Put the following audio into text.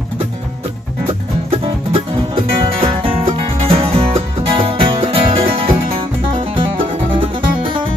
(no speech)